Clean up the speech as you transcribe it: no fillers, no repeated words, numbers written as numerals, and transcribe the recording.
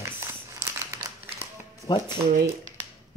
What? Wait.